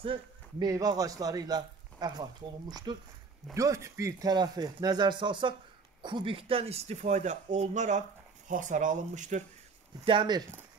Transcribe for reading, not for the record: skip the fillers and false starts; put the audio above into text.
Meyvə ağacları ilə əhatə olunmuşdur. Dörd bir tərəfi nəzər salsaq, kubikdən istifadə olunaraq hasar alınmışdır. Dəmir.